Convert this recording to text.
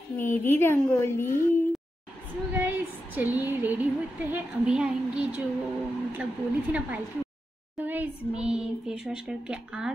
मेरी rangoli. So guys चलिए ready होते हैं, अभी आएंगी जो मतलब बोली थी ना पायल की। तो गाइस मैं फेस वॉश करके आ।